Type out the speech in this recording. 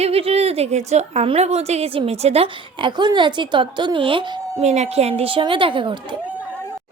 ভিডিওতে দেখেছো আমরা পৌঁছে গেছি মেচেদা। এখন যাচ্ছি তত্ত্ব নিয়ে মীনাক্ষী আন্টির সঙ্গে দেখা করতে।